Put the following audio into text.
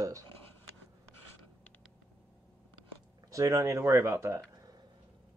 So you don't need to worry about that.